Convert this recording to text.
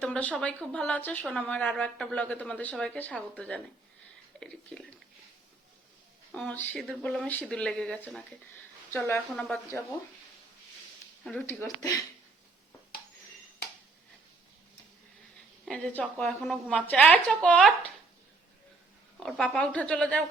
তোমরা সবাই খুব ভালো আছো। সোনাময়ের আরো একটা ব্লগে তোমাদের সবাইকে স্বাগত জানাই। এটা কি লাগে? ও সিঁদুর বললাম, সিঁদুর লেগে গেছে নাকি। চলো এখন আবার যাব রুটি করতে। এই যে চকো এখনো ঘুমাচ্ছে। এই চকট, ওর পাপা উঠে চলে যায়।